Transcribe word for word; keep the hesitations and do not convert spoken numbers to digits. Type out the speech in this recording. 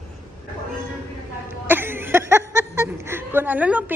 Kung ano lang.